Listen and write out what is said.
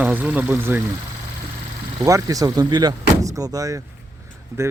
Газу, на бензині. Вартість автомобіля складає